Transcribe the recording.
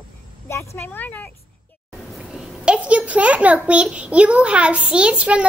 That's my monarchs. If you plant milkweed, you will have seeds from the